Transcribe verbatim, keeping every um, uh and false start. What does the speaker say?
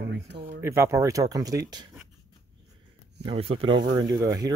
Evaporator complete. Now we flip it over and do the heater.